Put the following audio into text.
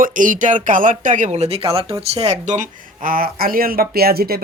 এইটার কালারটা আগে বলে দিই, কালারটা হচ্ছে একদম আনিয়ন বা পেঁয়াজি টাইপের।